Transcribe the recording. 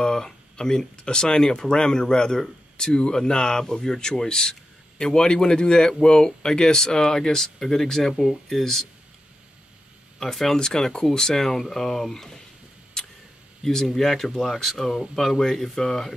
Assigning a parameter rather to a knob of your choice. And why do you want to do that? Well, I guess a good example is I found this kind of cool sound using Reaktor Blocks. Oh, by the way, if